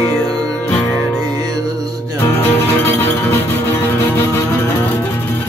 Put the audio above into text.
It is done.